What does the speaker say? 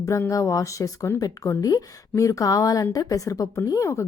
శుభ్రంగా వాష్ చేసుకొని పెట్టుకోండి. మీరు కావాలంటే పెసరపప్పుని ఒక